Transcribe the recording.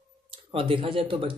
और देखा जाए तो।